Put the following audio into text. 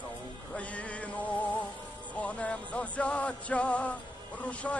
За Україну з вогнем завзяття рушай.